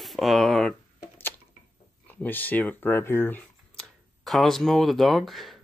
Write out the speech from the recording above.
Let me see if I can grab here. Cosmo the dog.